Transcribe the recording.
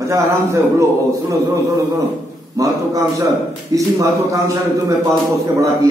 अच्छा आराम से बोलो, सुनो सुनो सुनो सुनो। महत्वाकांक्षा, इसी महत्वाकांक्षा ने तुम्हें पाल पोस के बड़ा किया।